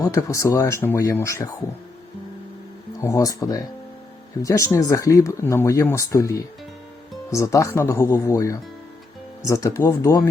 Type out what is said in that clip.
Ти посилаєш на моєму шляху. Господи, я вдячний за хліб на моєму столі, за дах над головою, за тепло в домі.